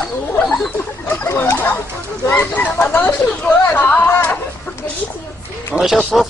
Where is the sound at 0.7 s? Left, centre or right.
Left.